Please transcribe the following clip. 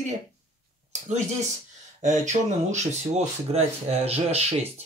Ну и здесь черным лучше всего сыграть gh6.